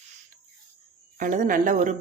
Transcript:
அல்லது நல்ல ஒரு